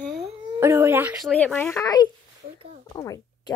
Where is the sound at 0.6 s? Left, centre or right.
Centre.